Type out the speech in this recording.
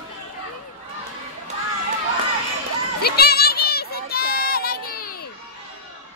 Sikit lagi, sikit lagi.